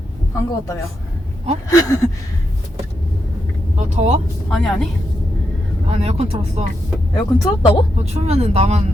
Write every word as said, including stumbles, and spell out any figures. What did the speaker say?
안 가봤다며? 어? 너 더워? 아니 아니. 난 에어컨 틀었어. 에어컨 틀었다고? 너 추우면은 나만.